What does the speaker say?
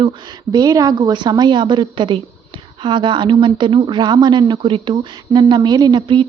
ಬೇರಾಗುವ ಸಮಯ ಬರುತ್ತದೆ. ಆಗ ಹನುಮಂತನು ರಾಮನನ್ನು ಕುರಿತು, ನನ್ನ ಮೇಲಿನ ಪ್ರೀತಿ.